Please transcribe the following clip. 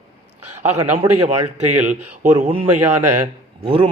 ஆக நம்முடைய வாழ்க்கையில் ஒரு உண்மையான.